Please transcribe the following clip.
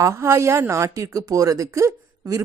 அகாயா நாட்டிற்கு போறதுக்கு.